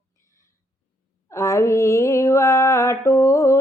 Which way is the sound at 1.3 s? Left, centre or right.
Left.